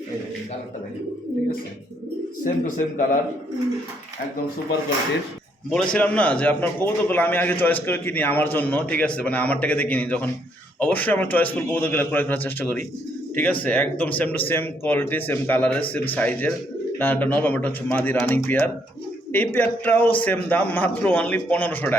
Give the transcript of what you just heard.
এই দেখেন কালারটা দেখেন, ঠিক আছে, same to same colour, একদম সুপার কোয়ালিটির। বলেছিলাম না যে আপনার কবুতরগুলো আমি আগে চয়েস করে কিনি আমার জন্য, ঠিক আছে, মানে আমার টাকাতে কিনি যখন, অবশ্যই আমার চয়েসফুল কবুতরগুলো ক্রয় করার চেষ্টা করি, ঠিক আছে। একদম same to same quality, same কালারের, সেম সাইজের। ডানাটা নর, বামাটা হচ্ছে মাদি, রানিং পেয়ার। এই পেয়ারটাও সেম দাম, মাত্র অনলি 1500 টাকা।